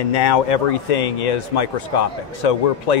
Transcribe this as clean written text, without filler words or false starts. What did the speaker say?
And now everything is microscopic. So we're placing